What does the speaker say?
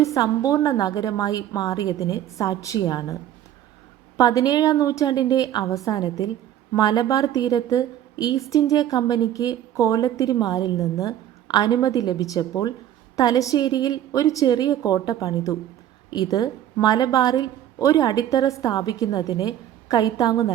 സമ്പൂർണ്ണ നഗരമായി മാറിയതിന് സാക്ഷിയാണ്. 17-ാം നൂറ്റാണ്ടിന്റെ അവസാനത്തിൽ മലബാർ തീരത്ത് ഈസ്റ്റ് ഇന്ത്യ കമ്പനിക്ക് കോലത്തിരിമാരിൽ നിന്ന് അനുമതി ലഭിച്ചപ്പോൾ തലശ്ശേരിയിൽ ഒരു ചെറിയ കോട്ട പണിതു. ഇത് മലബാറിൽ ഒരു അടിത്തറ സ്ഥാപിക്കുന്നതിന് കൈത്താങ്ങു.